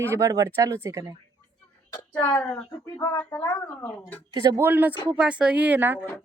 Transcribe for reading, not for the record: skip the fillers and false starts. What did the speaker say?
हिची बडबड चालूच आहे का नाही? चार किती बघा त्याला. तिचं बोलणंच खूप असं हे आहे ना.